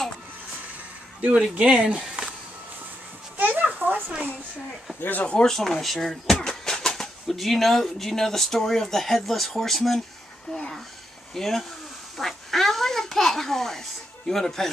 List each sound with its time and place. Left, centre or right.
1.3 s speech: right
3.3 s a sound: right
5.0 s speech: left
5.4 s a child's voice: centre